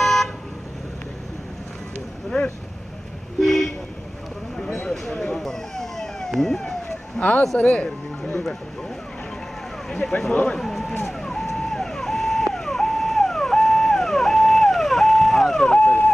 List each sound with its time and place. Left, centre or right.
0.0 s vehicle: centre
3.4 s vehicle: centre
4.6 s a sound: centre
5.1 s vehicle: centre
7.2 s a man's voice: left
9.8 s a sound: centre